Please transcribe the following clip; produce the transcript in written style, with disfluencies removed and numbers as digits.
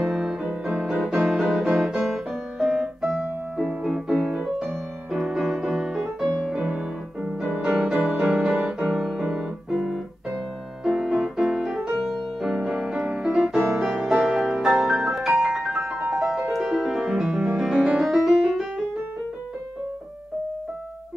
(no speech)